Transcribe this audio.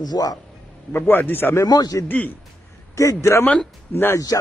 Pouvoir. Gbagbo a dit ça. Mais moi, j'ai dit que Draman n'a jamais.